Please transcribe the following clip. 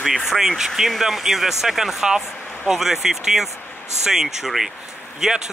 The French kingdom in the second half of the 15th century. Yet